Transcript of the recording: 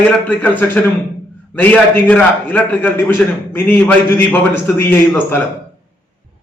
Electrical സെക്ഷനും Neyyattinkara electrical ഡിവിഷനും mini വൈദ്യുതി ഭവൻ സ്ഥിതി ചെയ്യുന്ന സ്ഥലം.